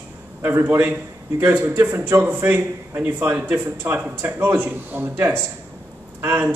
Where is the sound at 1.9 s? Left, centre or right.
Right.